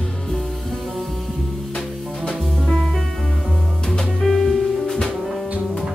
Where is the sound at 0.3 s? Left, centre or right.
Centre.